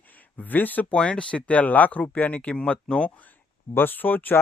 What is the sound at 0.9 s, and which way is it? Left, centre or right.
Speech, centre.